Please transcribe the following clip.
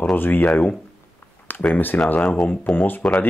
Rozvíjajú. Vieme si navzájom pomôcť, poradiť.